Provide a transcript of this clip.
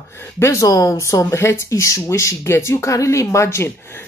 based on some health issue wey she get. You can really imagine.